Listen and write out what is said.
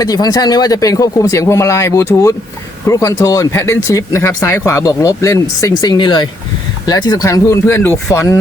Multifunction ไม่ว่าจะเป็นควบคุมเสียงพวงมาลัยบลูทูธ cruise control paddle shift นะครับซ้ายขวาบวกลบเล่นซิ่งซิ่งนี่เลย และที่สำคัญเพื่อนๆดูฟอนต์